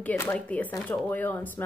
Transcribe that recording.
Get like the essential oil and smell.